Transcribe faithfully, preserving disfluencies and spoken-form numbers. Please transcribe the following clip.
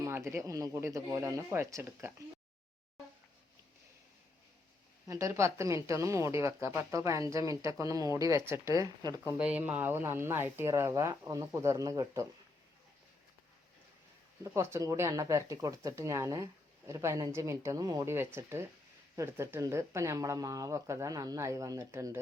മാതിരി ഒന്നും കൂടി ഇതുപോലെ ഒന്ന് കുഴച്ചെടുക്കുക. എന്നിട്ടൊരു പത്ത് മിനിറ്റ് ഒന്ന് മൂടി വെക്കുക. പത്തോ പതിനഞ്ചോ മിനിറ്റൊക്കെ ഒന്ന് മൂടി വെച്ചിട്ട് എടുക്കുമ്പോൾ ഈ മാവ് നന്നായിട്ട് ഈ റവ ഒന്ന് കുതിർന്ന് കിട്ടും. എന്നിട്ട് കുറച്ചും കൂടി എണ്ണ പുരട്ടി കൊടുത്തിട്ട് ഞാൻ ഒരു പതിനഞ്ച് മിനിറ്റ് ഒന്ന് മൂടി വെച്ചിട്ട് എടുത്തിട്ടുണ്ട്. ഇപ്പം നമ്മളെ മാവൊക്കെ ഇതാ നന്നായി വന്നിട്ടുണ്ട്.